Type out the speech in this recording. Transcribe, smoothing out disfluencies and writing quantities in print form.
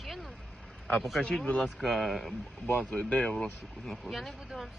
А покажіть, будь ласка, базу, де я в розшуку знаходжусь. Я не буду вам.